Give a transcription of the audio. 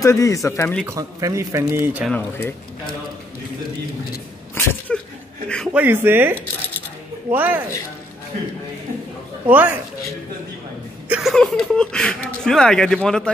D is a family friendly channel, okay? What you say? What? What? See lah, I get demonetized.